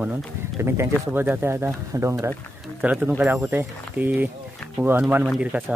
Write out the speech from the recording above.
म्हणून. तर मी त्यांच्यासोबत जाते आता डोंगरात. चला तर तुमका दाखवते की हनुमान मंदिर कसं.